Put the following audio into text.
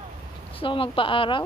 Gusto ko magpa-araw.